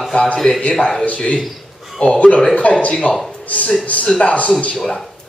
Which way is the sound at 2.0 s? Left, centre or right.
Left.